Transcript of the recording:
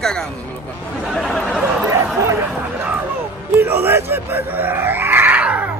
Cagando los pantalones. Y lo de eso.